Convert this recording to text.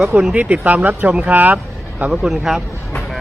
พระคุณที่ติดตามรับชมครับ ขอบพระคุณครับ